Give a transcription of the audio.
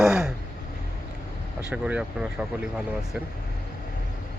আশা করি আপনারা সকলেই ভালো আছেন।